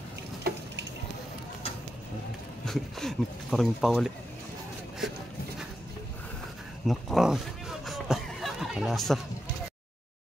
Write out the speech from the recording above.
Parang pauli. Nako. Malasa.